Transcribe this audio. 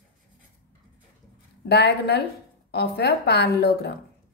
Diagonal of a parallelogram.